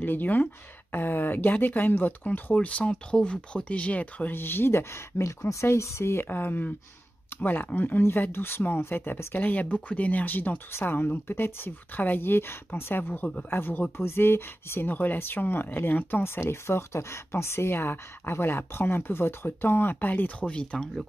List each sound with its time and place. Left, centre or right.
0.0 s speech: left
2.5 s speech: left
4.3 s speech: left
6.3 s speech: left
8.0 s speech: left
10.7 s speech: left
13.2 s speech: left
13.5 s speech: left
16.2 s speech: left; by 21.0 s centre